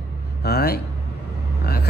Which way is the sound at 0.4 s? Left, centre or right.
Left.